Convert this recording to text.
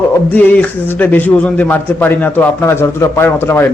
অবধি এই এক্সারসাইজটা বেশি ওজন দিয়ে মারতে পারি না, তো আপনারা যতটা পারেন অতটা মারেন।